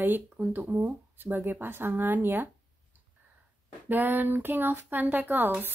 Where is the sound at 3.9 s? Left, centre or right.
Right.